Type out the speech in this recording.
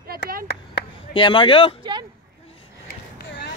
Yeah, Jen. Yeah, Margot? Jen.